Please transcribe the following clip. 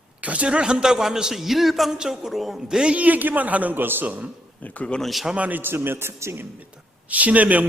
교제를 한다고 하면서 일방적으로 내 얘기만 하는 것은 그거는 샤머니즘의 특징입니다. 신의